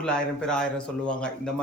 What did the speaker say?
1000 பேர் 1000 சொல்லுவாங்க. இந்த மாதிரி.